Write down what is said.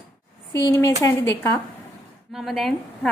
සීනි මේස හැඳි දෙකක්. මම දැන්